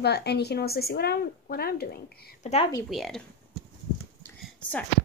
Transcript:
And you can also see what I'm doing. But that would be weird. So.